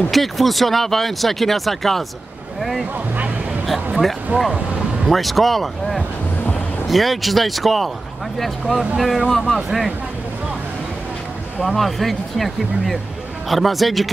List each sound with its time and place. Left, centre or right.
0.1 s speech: centre
4.3 s speech: right
5.1 s speech: centre
11.6 s speech: centre